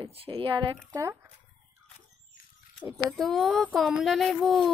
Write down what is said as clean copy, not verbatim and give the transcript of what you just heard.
এই আর একটা, এটা তো কমলা লেবু।